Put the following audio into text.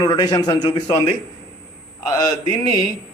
Rotations అని చూపిస్తోంది. దీన్ని.